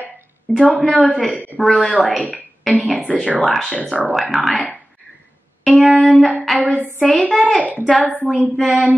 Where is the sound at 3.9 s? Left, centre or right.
Centre.